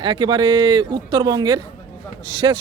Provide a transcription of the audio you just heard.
একেবারে উত্তরবঙ্গের শেষ।